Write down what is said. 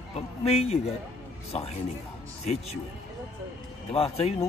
拨每一个上海人啊，侪机会，对伐？只有侬。